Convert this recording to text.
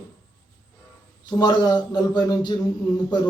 సుమారుగా 40 నుంచి 30.